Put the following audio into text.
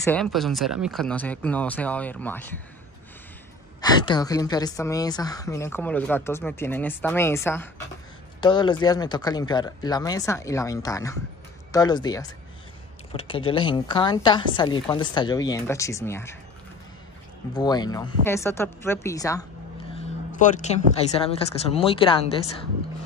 Se ven, pues son cerámicas, no se va a ver mal. Ay, tengo que limpiar esta mesa. Miren cómo los gatos me tienen esta mesa. Todos los días me toca limpiar la mesa y la ventana. Todos los días. Porque a ellos les encanta salir cuando está lloviendo a chismear. Bueno, esta otra repisa, porque hay cerámicas que son muy grandes.